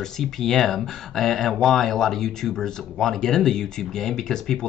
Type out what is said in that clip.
CPM, and why a lot of YouTubers want to get in the YouTube game, because people